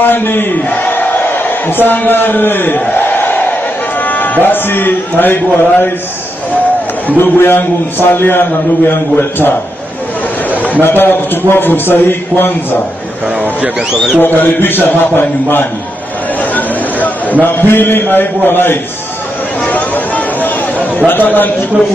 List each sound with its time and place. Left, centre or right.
0.0 s a man's voice: left
7.1 s a man's voice: left
10.6 s a man's voice: left
14.2 s a man's voice: left
17.4 s a man's voice: left
19.7 s a sound: left
21.1 s a man's voice: left